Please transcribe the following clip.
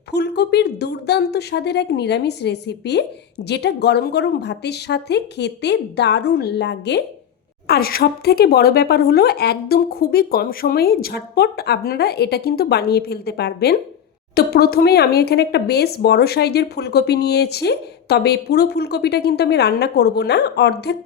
ফুলকপির দুর্দান্ত স্বাদের এক নিরামিষ রেসিপি, যেটা গরম গরম ভাতের সাথে খেতে দারুণ লাগে। আর সব থেকে বড় ব্যাপার হলো একদম খুবই কম সময়ে ঝটপট আপনারা এটা কিন্তু বানিয়ে ফেলতে পারবেন। তো প্রথমেই আমি এখানে একটা বেশ বড় সাইজের ফুলকপি নিয়েছি, তবে পুরো ফুলকপিটা কিন্তু আমি রান্না করব না, অর্ধেক।